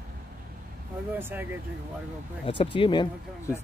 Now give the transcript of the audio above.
I'll go inside and get a drink of water real quick. That's up to you, man.